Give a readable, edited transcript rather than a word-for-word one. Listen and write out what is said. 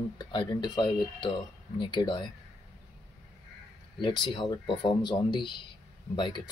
Identify with the naked eye. Let's see how it performs on the bike itself.